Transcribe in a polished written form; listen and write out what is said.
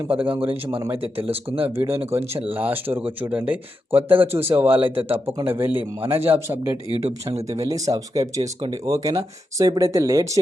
పథకం గురించి మనమైతే తెలుసుకుందాం. వీడియోని కొంచెం లాస్ట్ వరకు చూడండి. కొత్తగా చూసే వాళ్ళైతే తప్పకుండా వెళ్ళి మన jobs update YouTube channel అయితే వెళ్ళి సబ్స్క్రైబ్ చేసుకోండి, ఓకేనా? సో ఇప్పుడైతే లేట్